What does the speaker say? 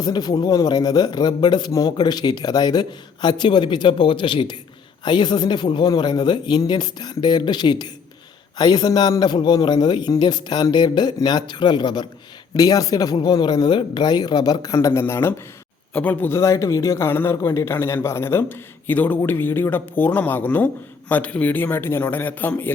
എസിന്റെ full form എന്ന് പറയുന്നത് റബ്ബർഡ് സ്മോക്കഡ് ഷീറ്റ്, അതായത് അച്ച് പതിപ്പിച്ച പുകച്ച ഷീറ്റ്. ISSന്റെ ഫുൾ ഫോം എന്ന് പറയുന്നത് Indian standard sheet. ISNRന്റെ full form എന്ന് പറയുന്നത് Indian standard natural rubber. DRCയുടെ full form എന്ന് പറയുന്നത് dry rubber content എന്നാണ്. അപ്പോൾ പുതുതായിട്ട് വീഡിയോ കാണുന്നവർക്ക് വേണ്ടിയിട്ടാണ് ഞാൻ പറഞ്ഞത്. ഇതോടുകൂടി വീഡിയോയുടെ പൂർണ്ണമാകുന്നു. മറ്റൊരു വീഡിയോയുമായിട്ട് ഞാൻ ഉടനെ എത്താം.